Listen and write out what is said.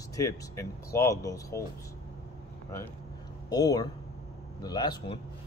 Tips and clog those holes, right? Or the last one,